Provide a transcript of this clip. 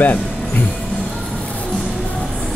Band.